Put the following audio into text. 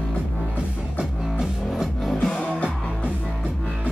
(no speech)